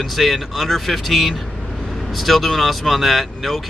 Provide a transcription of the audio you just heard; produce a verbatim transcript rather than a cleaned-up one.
Been staying under fifteen, still doing awesome on that. No